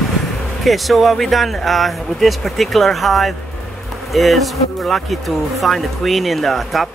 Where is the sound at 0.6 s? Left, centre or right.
Centre.